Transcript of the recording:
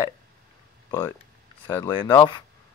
But sadly enough,